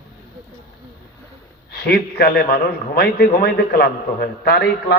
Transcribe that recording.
শীতকালে মানুষ ঘুমাইতে ঘুমাইতে ক্লান্ত হয়, তার এই।